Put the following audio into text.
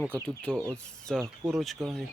Тут оця курочка.